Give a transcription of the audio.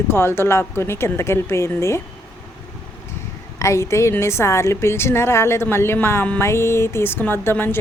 కాలుతో లాక్కుని కిందకి వెళ్ళిపోయింది. అయితే ఎన్నిసార్లు పిలిచినా రాలేదు. మళ్ళీ మా అమ్మాయి తీసుకుని వద్దామని.